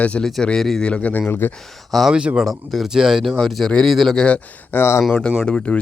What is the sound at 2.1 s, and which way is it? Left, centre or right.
Speech, centre.